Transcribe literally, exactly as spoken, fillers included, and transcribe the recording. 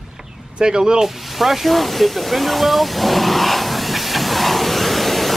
Take a little pressure, hit the fender well.